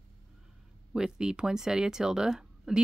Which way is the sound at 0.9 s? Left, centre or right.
Centre.